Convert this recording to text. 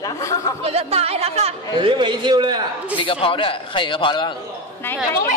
มันจะตายแล้วค่ะ เฮ้ยเหมือนอีทิวเลยอ่ะ มีกระเพาะด้วย ใครเห็นกระเพาะได้บ้าง ไหน มองไม่